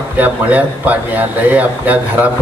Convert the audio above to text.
आपल्या मळ्यात पाणी आलंय, आपल्या घरा.